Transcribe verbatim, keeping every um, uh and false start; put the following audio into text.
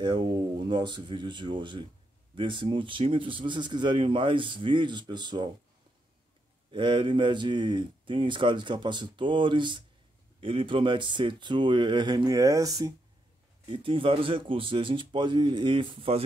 É o nosso vídeo de hoje desse multímetro. Se vocês quiserem mais vídeos, pessoal, é, ele mede, tem escala de capacitores, ele promete ser True R M S e tem vários recursos. A gente pode ir fazer.